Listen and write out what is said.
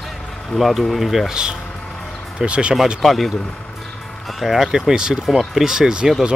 Do lado inverso. Então isso é chamado de palíndromo. A Acaiaca é conhecida como a princesinha das